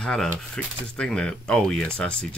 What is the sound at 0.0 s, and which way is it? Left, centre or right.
Speech, centre.